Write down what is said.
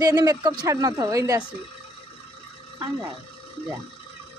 ଏମିତି ମେକଅପ୍ ଛାଡ଼ି ନଥିବ, ଏମିତି ଆସିବୁ। ହଁ, ଯା।